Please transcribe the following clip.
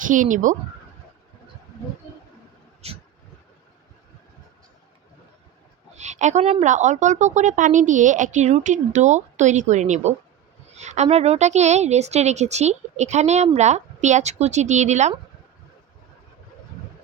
মাখিয়ে নিব। এখন আমরা অল্প অল্প করে পানি দিয়ে একটি রুটির ডো তৈরি করে নিব। আমরা ডোটাকে রেস্টে রেখেছি। এখানে আমরা পেঁয়াজ কুচি দিয়ে দিলাম।